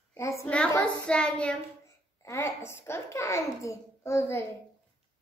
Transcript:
ناخذ ثانية. Сколько عندي؟ انظري.